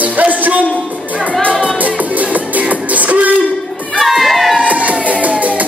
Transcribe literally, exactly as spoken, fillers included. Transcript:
Let's jump! Scream!